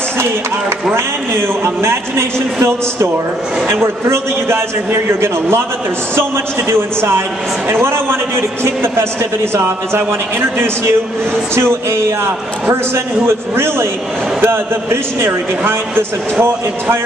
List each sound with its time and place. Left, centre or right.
0.9 s a man's voice: right
11.5 s a man's voice: right